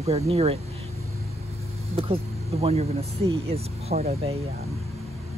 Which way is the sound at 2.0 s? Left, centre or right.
Centre.